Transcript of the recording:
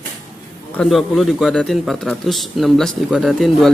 Kan 20 dikuadratin 400, 16 dikuadratin